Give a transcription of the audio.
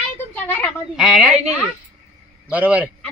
आहे तुमच्या घरामध्ये? हा ना? काही नाही. बरोबर आहे.